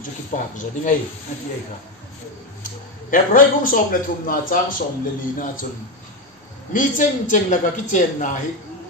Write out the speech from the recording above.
Chu kipak zaw ding ahi, a ti ahi kha. Hebrai bung 13-na chang 14-na chun, mi chengcheng lak ah kichenna hi